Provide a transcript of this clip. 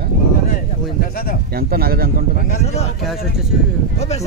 పోయింది. ఎంత నగదు ఎంత ఉంటుంది? క్యాష్ వచ్చేసి.